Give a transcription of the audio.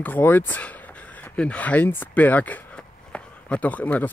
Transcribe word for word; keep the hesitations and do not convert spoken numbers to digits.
Kreuz in Heinsberg, was doch immer das.